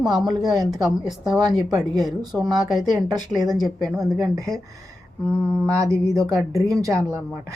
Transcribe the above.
మామూలుగా ఎంత ఇస్తావా అని చెప్పి అడిగారు. సో నాకైతే ఇంట్రెస్ట్ లేదని చెప్పాను, ఎందుకంటే నాది ఇది ఒక డ్రీమ్ ఛానల్ అనమాట.